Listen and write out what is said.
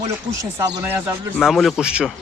Memoli Kuş hesabına yazabilirsin. Memoli Kuşçu.